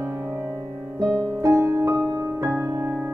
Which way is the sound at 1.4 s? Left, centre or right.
Right.